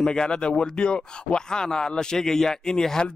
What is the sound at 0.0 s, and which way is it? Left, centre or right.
A man's voice, centre.